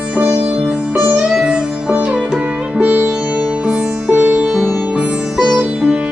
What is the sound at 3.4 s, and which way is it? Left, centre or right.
Music, centre.